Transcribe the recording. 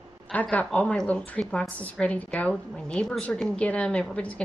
I've got all my little treat boxes ready to go. My neighbors are going to get them. Everybody's going